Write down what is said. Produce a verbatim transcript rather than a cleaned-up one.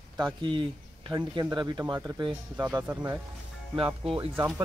ताकि ठंड के अंदर अभी टमाटर पे ज़्यादा असर ना आए। मैं आपको एग्जांपल।